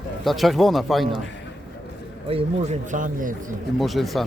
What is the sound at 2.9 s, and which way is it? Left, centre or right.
Speech, right.